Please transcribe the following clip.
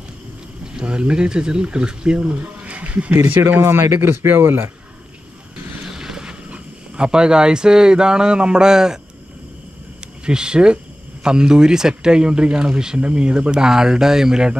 തിരിച്ചിടുമ്പോൾ നന്നായിട്ട് ക്രിസ്പി ആവുമല്ലേ. അപ്പോൾ ഗായ്സ്, ഇതാണ് നമ്മുടെ ഫിഷ് തന്തൂരി സെറ്റ് ആയിക്കൊണ്ടിരിക്കുകയാണ്. ഫിഷിന്റെ മീതെ ഇപ്പോൾ ഡാൾഡ എമിലേട്ടൻ.